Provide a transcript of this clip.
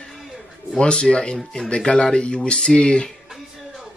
Once you are in the gallery, you will see.